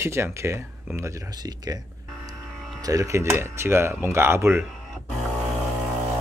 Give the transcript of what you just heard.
튀지 않게 높낮이를 할 수 있게. 자, 이렇게 이제 지가 뭔가 압을.